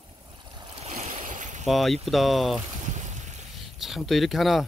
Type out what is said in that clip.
와, 이쁘다. 참 또 이렇게 하나.